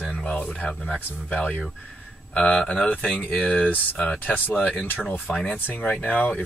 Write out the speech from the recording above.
Then, well, it would have the maximum value. Another thing is Tesla internal financing right now.